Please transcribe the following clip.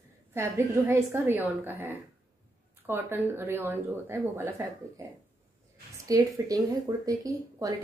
Fabric जो है इसका रेयॉन का है, कॉटन रेयॉन जो होता है वो वाला फैब्रिक है। स्ट्रेट फिटिंग है कुर्ते की, क्वालिटी।